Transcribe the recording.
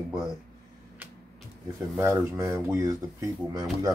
But if it matters, man, we as the people, man, we got